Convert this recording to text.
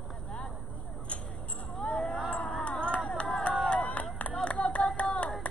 Go, go, go, go!